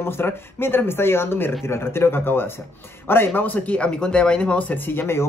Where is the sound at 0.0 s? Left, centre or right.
Left.